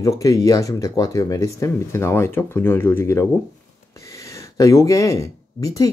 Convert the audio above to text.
이렇게 이해하시면 될 것 같아요. 메리스템 밑에 나와 있죠? 분열 조직이라고. 자, 요게 밑에.